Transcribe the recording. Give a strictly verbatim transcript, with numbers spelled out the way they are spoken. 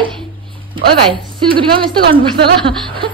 ओइ भाइ, सिलगढीमा पनि यस्तो गर्नुपर्छ ल।